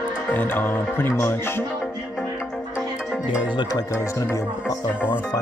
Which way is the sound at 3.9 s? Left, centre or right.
Left.